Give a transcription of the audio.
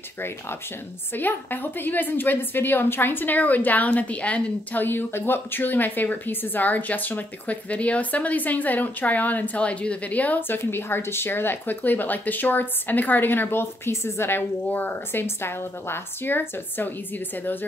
Great options. But yeah, I hope that you guys enjoyed this video. I'm trying to narrow it down at the end and tell you like what truly my favorite pieces are just from like the quick video. Some of these things I don't try on until I do the video, so it can be hard to share that quickly, but like the shorts and the cardigan are both pieces that I wore same style of it last year, so it's so easy to say those are